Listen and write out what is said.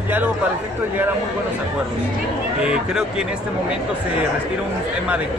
Diálogo para efecto de llegar a muy buenos acuerdos. Creo que en este momento se respira un tema de